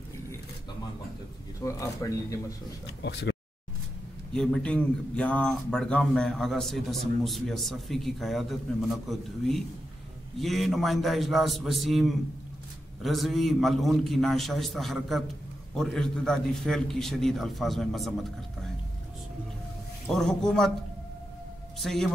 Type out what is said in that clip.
तमाम। तो आप पढ़ लीजिए मसूद साहब। ये मीटिंग यहाँ बडगाम में आगा सैयद हसन मूसवी सफ़ी की क़यादत में मुनक़िद हुई। ये नुमाइंदा इजलास वसीम रज़वी मलऊन की नाशाइस्ता हरकत और इर्तिदादी फ़ेल की शदीद अल्फाज में मजम्मत करता है और हुकूमत से ये।